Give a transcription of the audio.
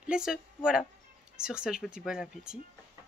Les œufs, voilà. Sur ce, je vous dis bon appétit.